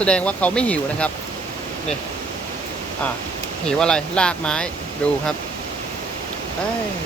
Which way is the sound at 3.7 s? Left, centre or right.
Centre.